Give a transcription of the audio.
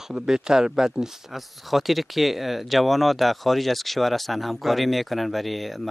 بهتر، بد نیست. از خاطر که جوانا در خارج از کشور هستن، همکاری می‌کنن برای.